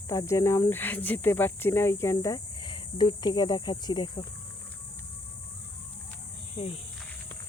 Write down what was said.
তার জন্য আমরা যেতে পারছি না ওইখানটায়। দূর থেকে দেখাচ্ছি, দেখো এই।